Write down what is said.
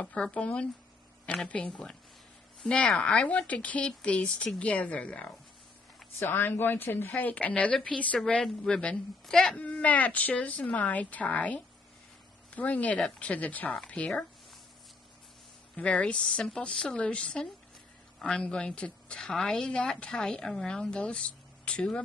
A purple one and a pink one. Now, I want to keep these together though. So I'm going to take another piece of red ribbon that matches my tie, bring it up to the top here. Very simple solution. I'm going to tie that tie around those two